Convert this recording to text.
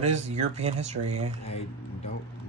What is European history? I don't.